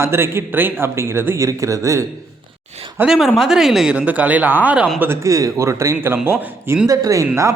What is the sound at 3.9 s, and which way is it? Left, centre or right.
Speech, right.